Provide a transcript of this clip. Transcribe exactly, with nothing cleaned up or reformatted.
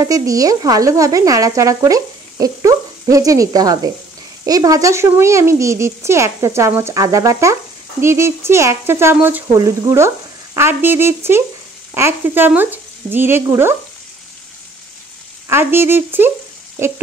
দিয়ে ভালোভাবে নাড়াচাড়া করে একটু ভেজে নিতে হবে। এই ভাজার সময়ই আমি দিয়ে দিচ্ছি এক চা চামচ আদা বাটা, দিয়ে দিচ্ছি এক চা চামচ হলুদ গুঁড়ো, আর দিয়ে দিচ্ছি এক চা চামচ জিরে গুঁড়ো, আর দিয়ে দিচ্ছি একটু।